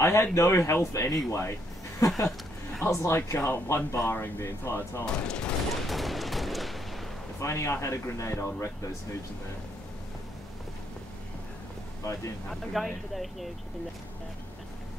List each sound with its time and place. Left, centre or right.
0.0 s speech: left
2.9 s speech: left
5.0 s speech: centre
5.9 s fusillade: centre
7.3 s speech: left
12.4 s speech: centre